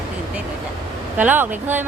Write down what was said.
ตื่นเต้นเลยจ้ะ กระรอกนี่เคย